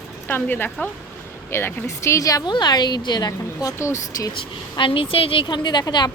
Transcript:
টান দিয়ে দেখাও। এ দেখেন স্টিচেবল, আর এই যে দেখেন কত স্টিচ। আর নিচে যে এখান দিয়ে দেখা যায়।